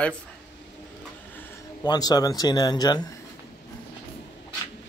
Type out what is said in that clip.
117 engine.